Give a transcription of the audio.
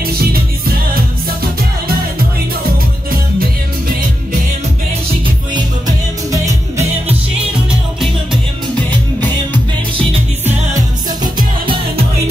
Și ne distrăm, socoteală noi nu dăm. Bem, bem, bem, bem și chefuim, bem, bem, bem și nu ne oprim, bem, bem, bem, bem și ne distrăm, socoteală noi.